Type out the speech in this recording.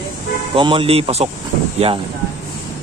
Commonly pasok. Yan.